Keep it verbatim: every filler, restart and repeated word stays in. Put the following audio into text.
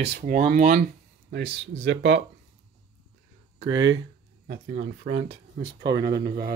Nice warm one. Nice zip up. Gray, nothing on front. This is probably another Nevada.